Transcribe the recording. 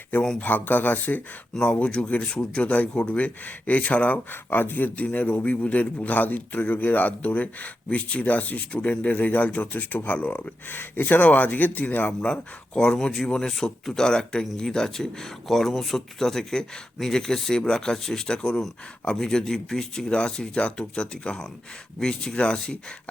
এবং ভাগ্যাকাশে নবযুগের সূর্যোদয় ঘটবে। এছাড়াও আজকের দিনে রবি বুধের বুধাদিত্য যোগের হাত ধরে বৃশ্চিক রাশি স্টুডেন্টদের রেজাল্ট যথেষ্ট ভালো হবে। এছাড়াও আজকের দিনে আপনার কর্মজীবনে শত্রুতার একটা ইঙ্গিত আছে। কর্মশত্রুতা থেকে নিজেকে সেভ রাখার চেষ্টা করুন। আপনি যদি বৃশ্চিক রাশির জাতক জাতিকা হন, বৃশ্চিক রাশি।